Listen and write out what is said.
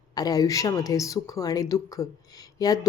अरे, आयुष्यामध्ये सुख आणि दुःख या.